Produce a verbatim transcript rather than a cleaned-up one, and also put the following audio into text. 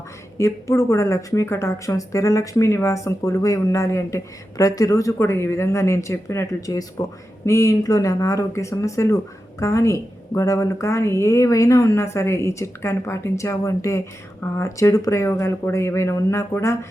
ఎప్పుడు కూడా లక్ష్మీ కటాక్షం, స్థిర లక్ష్మీ నివాసం కొలువై ఉండాలి అంటే ప్రతిరోజు కూడా ఈ విధంగా నేను చెప్పినట్లు చేసుకో. నీ ఇంట్లోని అనారోగ్య సమస్యలు కానీ, గొడవలు కానీ ఏవైనా ఉన్నా సరే ఈ చిట్కాని పాటించావు అంటే చెడు ప్రయోగాలు కూడా ఏవైనా ఉన్నా కూడా.